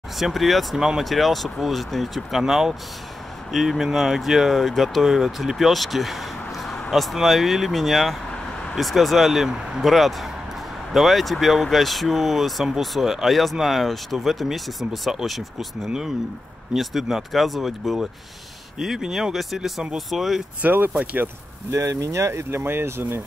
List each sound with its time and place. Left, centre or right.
0.2 s speech: centre
15.8 s speech: centre
16.7 s speech: centre
20.6 s speech: right
20.9 s speech: right
21.6 s speech: right